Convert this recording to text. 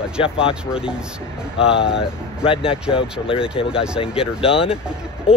Jeff Foxworthy's redneck jokes or Larry the Cable Guy saying "get her done,"